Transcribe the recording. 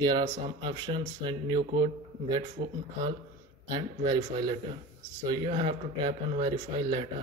There are some options: send new code, get phone call, and verify later. So you have to tap on verify later.